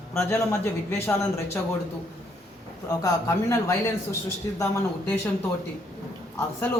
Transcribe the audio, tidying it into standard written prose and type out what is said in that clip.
ప్రజల మధ్య విద్వేషాలను రెచ్చగొడుతూ ఒక కమ్యూనల్ వైలెన్స్ సృష్టిద్దామన్న ఉద్దేశంతో అసలు.